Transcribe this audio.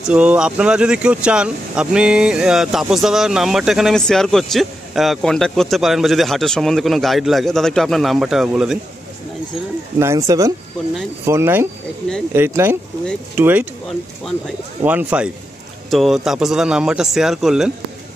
তো আপনারা যদি কেউ চান, আপনি তাপস দাদার নাম্বারটা এখানে আমি শেয়ার করছি, কন্ট্যাক্ট করতে পারেন, বা যদি হাটের সম্বন্ধে কোনো গাইড লাগে। দাদা একটু আপনার নাম্বারটা বলে দিন। 97 97 49 49 89 89 28 28 15। 15। তো তাপস দাদার নাম্বারটা শেয়ার করলেন।